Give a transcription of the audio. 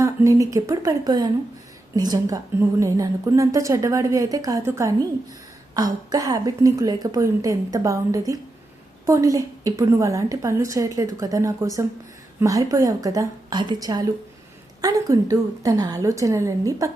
నేను నీకెప్పుడు పడిపోయాను? నిజంగా నువ్వు నేను అనుకున్నంత చెడ్డవాడివి అయితే కాదు, కానీ ఆ ఒక్క హ్యాబిట్ నీకు లేకపోయి ఉంటే ఎంత బాగుండేది. పోనీలే, ఇప్పుడు నువ్వు అలాంటి పనులు చేయట్లేదు కదా, నా కోసం మారిపోయావు కదా, అది చాలు అనుకుంటూ తన ఆలోచనలన్నీ.